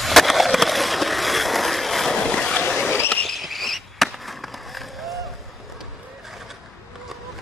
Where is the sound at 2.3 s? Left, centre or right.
Centre.